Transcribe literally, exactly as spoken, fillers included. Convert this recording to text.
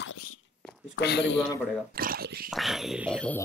इसको अंदर ही बुलाना पड़ेगा।